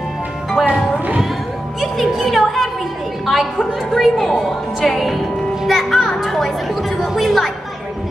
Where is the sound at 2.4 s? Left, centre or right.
Centre.